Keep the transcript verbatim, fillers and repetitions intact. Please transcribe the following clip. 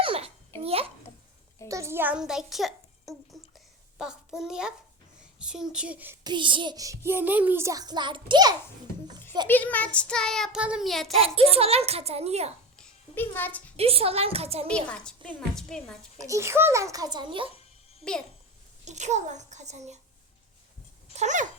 Mı? Niye? Dur, yandaki, bak bunu yap. Çünkü bizi yenemeyecekler değil. Ve Bir maç daha yapalım yeter. E, üç olan kazanıyor. Bir maç. Üç olan kazanıyor. Bir maç. Bir maç. Bir maç. Bir maç. İki olan kazanıyor. Bir. İki olan kazanıyor. Tamam.